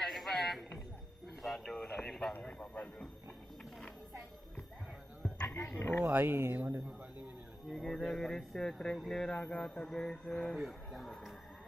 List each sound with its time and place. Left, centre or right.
0.0 s a sound: centre
1.4 s speech: centre
1.8 s speech: centre
5.8 s speech: left
6.1 s speech: right
7.7 s speech: centre
10.5 s speech: centre